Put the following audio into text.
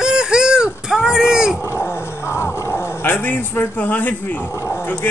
Woohoo! Party! Eileen's right behind me. Go get